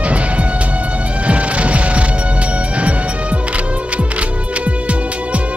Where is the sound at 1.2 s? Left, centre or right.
Right.